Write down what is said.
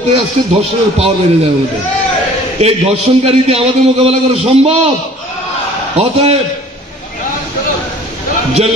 আসছে ধর্ষণের পাওয়ার বেড়ে যায় আমাদের। এই ধর্ষণকারী দিয়ে আমাদের মোকাবেলা করা সম্ভব? অতএব।